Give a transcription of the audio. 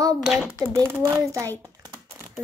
But the big ones like.